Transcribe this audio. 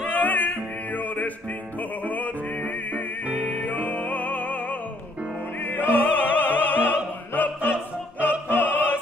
E il mio destin così. Godiamo la.